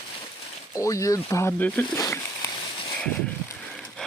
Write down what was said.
O jebany.